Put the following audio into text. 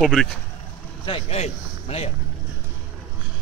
Fabriek. Zeg, hé, meneer.